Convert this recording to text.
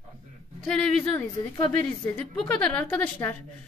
Televizyon izledik, haber izledik. Bu kadar arkadaşlar.